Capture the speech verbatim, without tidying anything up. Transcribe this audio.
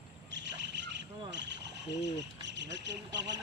হুম।